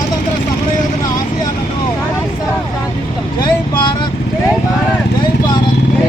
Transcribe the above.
స్వాతంత్ర సమరయోధుల ఆశయాలను. జై భారత్, జై భారత్.